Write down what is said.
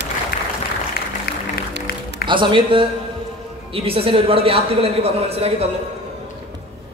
ആ സമയത്ത് ഈ ബിസിനസിന്റെ ഒരുപാട് വ്യാപ്തികൾ എനിക്ക് പറഞ്ഞ് മനസ്സിലാക്കി തന്നു.